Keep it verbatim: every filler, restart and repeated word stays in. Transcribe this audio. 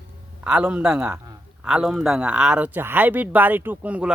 আলমডাঙ্গা। হ্যাঁ। আলমডাঙ্গা। আর হচ্ছে হাইব্রিড বাড়ি টু কোনগুলো?